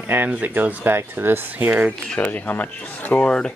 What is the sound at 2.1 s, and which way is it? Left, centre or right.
Speech, left.